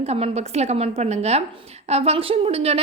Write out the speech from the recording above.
Comment பாக்ஸில் comment பண்ணுங்கள். Function முடிஞ்சோடனே.